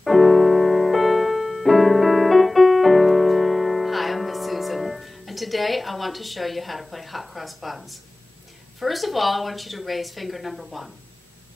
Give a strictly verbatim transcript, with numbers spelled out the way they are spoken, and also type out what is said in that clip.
Hi, I'm Miss Susan, and today I want to show you how to play Hot Cross Buns. First of all, I want you to raise finger number one.